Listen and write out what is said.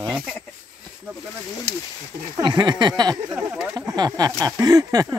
No, porque no es Willy.